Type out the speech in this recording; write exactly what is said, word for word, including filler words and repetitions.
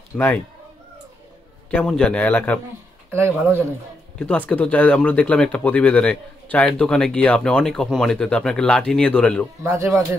নাই। কেমন জানে এলাকা? এলাকা ভালো জানে। কিন্তু আজকে তো আমরা দেখলাম একটা প্রতিবেদনে চায়ের দোকানে গিয়ে আপনি অনেক অপমানিত হতে, আপনাকে লাঠি নিয়ে দৌড়ালো। মাঝে মাঝে।